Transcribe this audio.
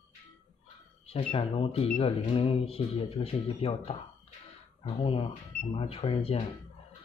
先选中第一个00信息，这个信息比较大。然后呢，我们按确认键。